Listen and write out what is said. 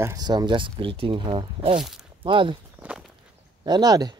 So I'm just greeting her. Hey, Madhi. Nade?